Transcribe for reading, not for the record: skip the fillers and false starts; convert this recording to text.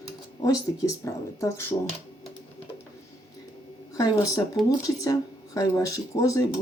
Ось такі справи. Так що хай у вас все вийде, хай ваші кози.